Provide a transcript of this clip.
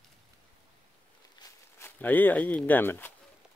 Ahí, démelo.